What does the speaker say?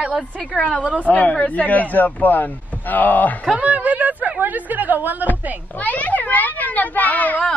Right, let's take her on a little spin for a second. You guys have fun. Oh. Come on with us. We're just going to go one little thing. Why is it red in the back? Oh, wow.